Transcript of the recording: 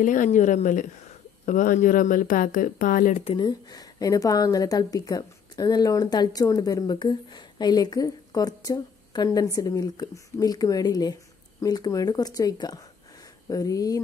500 ml. അപ്പോൾ 500 ml pack പാലെടുത്തിന് അതിനെ പാങ്ങനെ തിളപ്പിക്കാം. അത് നല്ലോണം തളിച്ചുകൊണ്ട് വരുമ്പോൾക്ക് അതിലേക്ക് കുറച്ച് condensed milk, milk മേഡില്ലേ, milk made കുറച്ച് ഒഴിക്കാം. ഒരു.